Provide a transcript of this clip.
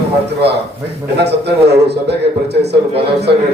ಮಾಡ್ತಿರುವ N R. Satyanarayana ಅವರು ಸಭೆಗೆ ಪರಿಚಯಿಸಲು ಬಹಳ.